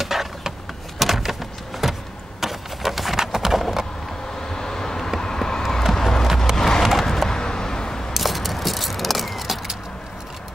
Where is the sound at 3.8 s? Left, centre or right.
Centre.